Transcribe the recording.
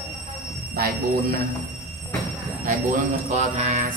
ដៃ4ណាដៃ4ហ្នឹងក៏ថា។